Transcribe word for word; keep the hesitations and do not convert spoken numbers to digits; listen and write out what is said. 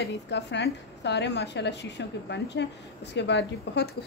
इसका फ्रंट सारे माशाल्लाह शीशों के बंच हैं। उसके बाद जी बहुत।